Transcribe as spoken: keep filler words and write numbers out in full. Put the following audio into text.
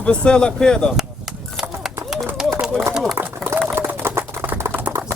Весела Кеда. Сірко Ковальчук.